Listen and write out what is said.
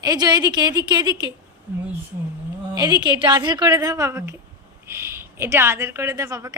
এই যে এদিকে এদিকে এদিকে এদিকে একটু আদর করে দাও বাবাকে, একটু আদর করে দাও বাবাকে।